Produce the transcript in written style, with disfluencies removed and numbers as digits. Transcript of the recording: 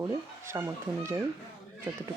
করে সামর্থ্য অনুযায়ী যতটুকু।